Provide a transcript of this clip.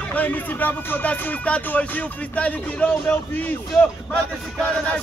MC Bravo, foda-se o estado, hoje o freestyle virou o meu vício. Mata esse cara na